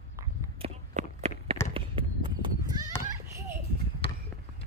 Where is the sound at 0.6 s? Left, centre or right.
Right.